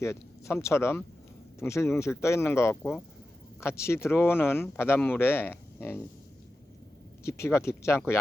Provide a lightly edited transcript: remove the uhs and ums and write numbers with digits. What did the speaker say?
이렇게 섬처럼 둥실둥실 떠 있는 것 같고, 같이 들어오는 바닷물에 깊이가 깊지 않고